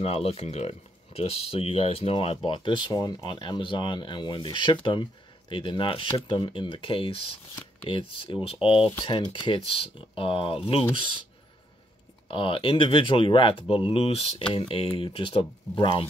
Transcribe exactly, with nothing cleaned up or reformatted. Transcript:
Not looking good. Just so you guys know, I bought this one on Amazon, and when they shipped them, they did not ship them in the case. It's it was all ten kits uh, loose, uh, individually wrapped, but loose in a just a brown.